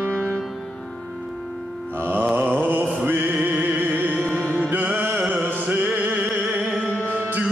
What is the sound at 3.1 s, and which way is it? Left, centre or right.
Music, right.